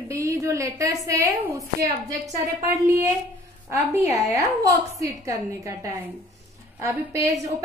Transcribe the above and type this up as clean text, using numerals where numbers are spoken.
D जो letters है उसके ऑब्जेक्ट सारे पढ़ लिए। अभी आया वर्कशीट करने का टाइम। अभी पेज।